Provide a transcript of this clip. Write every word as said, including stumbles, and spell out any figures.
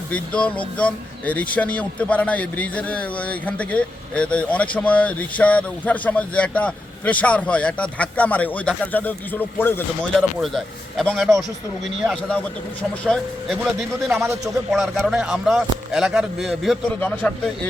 বৃদ্ধ লোকজন রিক্সা নিয়ে উঠতে পারে না এই ব্রিজের এ, এখান থেকে। এ, তো অনেক সময় রিক্সার উঠার সময় যে একটা প্রেশার হয়, একটা ধাক্কা মারে, ওই ধাক্কার সাথে কিছু লোক পড়ে গেছে, মহিলারা পড়ে যায় এবং একটা অসুস্থ রোগী নিয়ে আসা যাওয়া করতে খুব সমস্যা হয়। এগুলো দীর্ঘদিন আমাদের চোখে পড়ার কারণে আমরা এলাকার বৃ- বৃহত্তর জনস্বার্থে।